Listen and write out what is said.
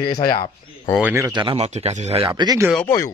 Sayap. Oh, ini rencana mau dikasih sayap. Iki nggawe apa yo?